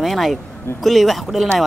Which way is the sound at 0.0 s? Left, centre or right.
Centre.